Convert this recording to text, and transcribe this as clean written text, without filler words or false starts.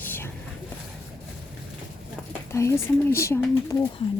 Tayo sa may shampoohan.